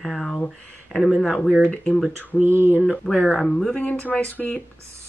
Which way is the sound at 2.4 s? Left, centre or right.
Right.